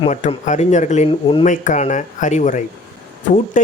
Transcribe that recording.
மற்றும் அறிஞர்களின் உண்மைக்கான அறிவுரை. பூட்டை.